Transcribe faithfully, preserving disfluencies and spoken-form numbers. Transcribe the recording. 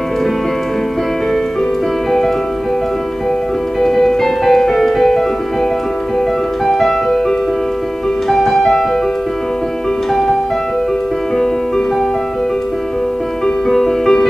(no speech)